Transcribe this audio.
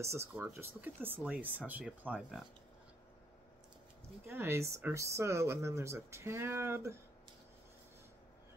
This is gorgeous. Look at this lace, how she applied that. You guys are so, and then there's a tab.